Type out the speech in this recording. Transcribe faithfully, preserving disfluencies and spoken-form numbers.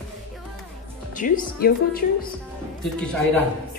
Juice? Yogurt juice? Turkish ayran.